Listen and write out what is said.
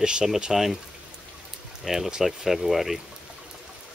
Summertime. Yeah, it looks like February.